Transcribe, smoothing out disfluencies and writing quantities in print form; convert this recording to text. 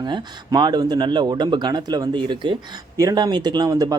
மாடு வந்து நல்ல உடம்பு கனத்தில் வந்து இருக்குது. இரண்டாம் ஈத்துக்கெலாம் வந்து.